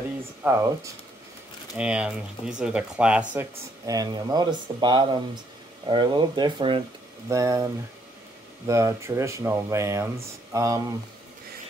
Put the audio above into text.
These out, and these are the classics, and you'll notice the bottoms are a little different than the traditional Vans.